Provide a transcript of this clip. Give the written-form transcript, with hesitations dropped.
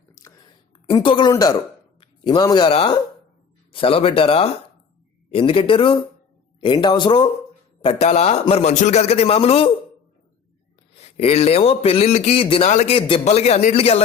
ఇంకొకరు ఉంటారు, ఇమాము గారా సెలవు పెట్టారా, ఎందుకు పెట్టారు, ఏంటి అవసరం, పెట్టాలా, మరి మనుషులు కాదు కదా ఇమాములు. వీళ్ళేమో పెళ్ళిళ్ళకి, దినాలకి, దిబ్బలకి అన్నిటికి.